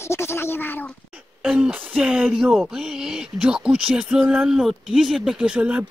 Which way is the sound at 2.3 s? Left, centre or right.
Centre.